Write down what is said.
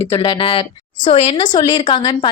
தெரிவித்துள்ளனர். ஸோ என்ன சொல்லியிருக்காங்கன்னு.